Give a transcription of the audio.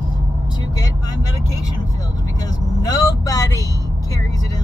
to get my medication filled because nobody carries it in.